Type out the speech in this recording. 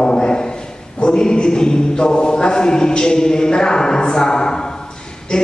Con il dipinto La felice rimembranza.